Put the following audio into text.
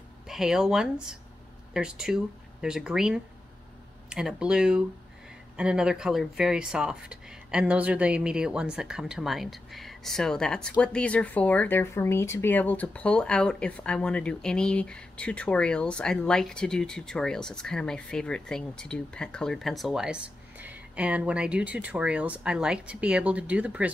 Pale ones. There's two. There's a green and a blue and another color, very soft. And those are the immediate ones that come to mind. So that's what these are for. They're for me to be able to pull out if I want to do any tutorials. I like to do tutorials. It's kind of my favorite thing to do colored pencil wise. And when I do tutorials, I like to be able to do the prism.